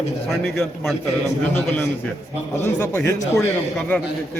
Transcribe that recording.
Funding ಅಂತ ಮಾಡ್ತಾರೆ ನಮ್ಮ ರಿನ್ಯೂಬಲ್ ಎನರ್ಜಿ. ಅದನ್ನು ಸ್ವಲ್ಪ ಹೆಚ್ಚು ಕೊಡಿ ನಮ್ಮ ಕರ್ನಾಟಕಕ್ಕೆ.